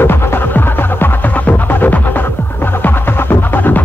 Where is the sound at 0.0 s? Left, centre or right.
Left.